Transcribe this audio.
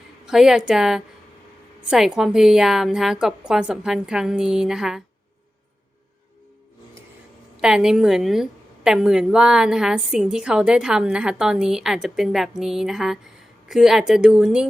เขาอยากจะ ใส่ความพยายามนะคะกับความสัมพันธ์ครั้งนี้นะคะ แต่เหมือนว่านะคะสิ่งที่เขาได้ทำนะคะ ตอนนี้อาจจะเป็นแบบนี้นะคะ คืออาจจะดูนิ่ง